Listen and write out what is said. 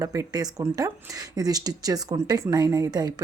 పెట్టేసుకుంటా ఇది స్టిచ్ చేసుకుంటే 9 అయితే అయిపోయింది.